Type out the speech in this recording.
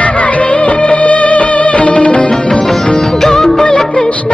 Hare Gokula Krishna.